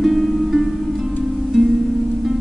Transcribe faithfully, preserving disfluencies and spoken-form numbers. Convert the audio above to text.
(no speech)